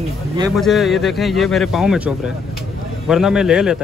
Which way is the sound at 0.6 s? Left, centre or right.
Centre.